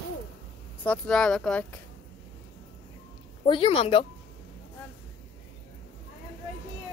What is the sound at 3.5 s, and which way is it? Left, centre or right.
Speech, left.